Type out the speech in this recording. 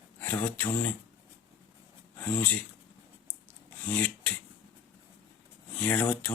61 5 8 71.